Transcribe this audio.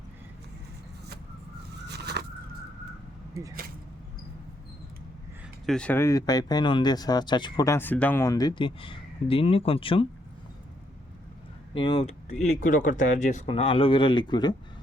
చూసారా, ఇది పై పైన ఉంది, చచ్చిపోవడానికి సిద్ధంగా ఉంది. దీన్ని కొంచెం నేను లిక్విడ్ ఒకటి తయారు చేసుకున్నా, aloe vera liquid.